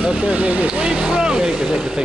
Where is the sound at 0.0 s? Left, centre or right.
Right.